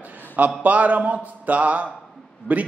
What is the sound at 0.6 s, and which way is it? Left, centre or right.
A man's voice, right.